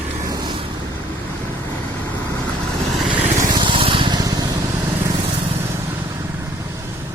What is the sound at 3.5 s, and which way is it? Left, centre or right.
Vehicle, right.